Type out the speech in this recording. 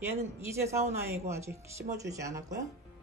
얘는 이제 사온 아이고 아직 심어주지 않았고요.